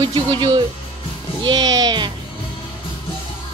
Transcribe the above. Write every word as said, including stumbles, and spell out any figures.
Kucu kucu. Yeah.